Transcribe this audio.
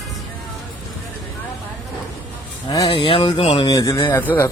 হ্যাঁ, ইয়ান অইলদে মনু মিয়া দিলে এত।